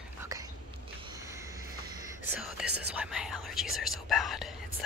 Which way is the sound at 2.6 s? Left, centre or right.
Right.